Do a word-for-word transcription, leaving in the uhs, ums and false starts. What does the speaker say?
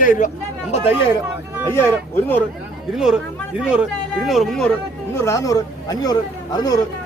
രൂപ, അമ്പത്തയ്യായിരം, അയ്യായിരം, ഒരുന്നൂറ്, ഇരുന്നൂറ്, ഇരുന്നൂറ്, ഇരുന്നൂറ്, മുന്നൂറ്, മുന്നൂറ്, നാന്നൂറ്, അഞ്ഞൂറ്, അറുന്നൂറ്.